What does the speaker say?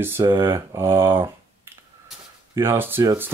Diese, wie heißt sie jetzt?